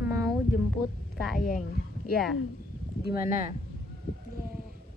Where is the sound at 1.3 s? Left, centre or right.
Left.